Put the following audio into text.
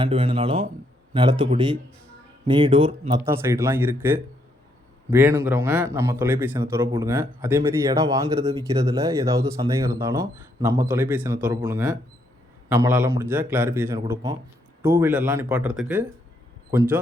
Land வேணும்னாலும் நிலத்துக்குடி, நீடூர், நத்தம் சைடெலாம் இருக்குது. வேணுங்கிறவங்க நம்ம தொலைபேசி எண்ணை தொடர்பு கொள்ளுங்க. அதேமாரி இடம் வாங்குறது விற்கிறதுல ஏதாவது சந்தேகம் இருந்தாலும் நம்ம தொலைபேசி எண்ணை தொடர்பு கொள்ளுங்க. நம்மளால் முடிஞ்ச கிளாரிஃபிகேஷன் கொடுப்போம். டூ வீலர்லாம் நிப்பாட்டுறதுக்கு கொஞ்சம்.